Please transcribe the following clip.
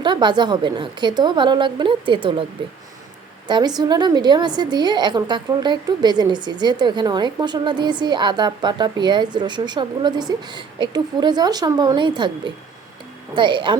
ভাজা হবে না, খেতেও ভালো লাগবে না, তেতো লাগবে। তা আমি চুলাটা মিডিয়াম আছে দিয়ে এখন কাঁকরোলটা একটু ভেজে নিচ্ছি। যেহেতু এখানে অনেক মশলা দিয়েছি, আদা পাটা পেঁয়াজ রসুন সবগুলো দিয়েছি, একটু পুড়ে যাওয়ার সম্ভাবনাই থাকবে। তাই আমি।